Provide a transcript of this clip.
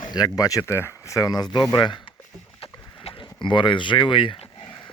Як бачите, все у нас добре. Борис живий.